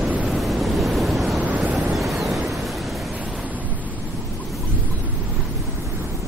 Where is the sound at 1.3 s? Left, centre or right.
Right.